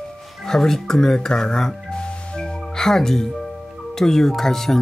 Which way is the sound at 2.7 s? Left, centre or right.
Centre.